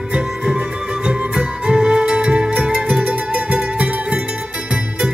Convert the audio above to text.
(no speech)